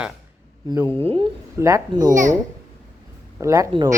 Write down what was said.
หนูแรดหนูแรดหนู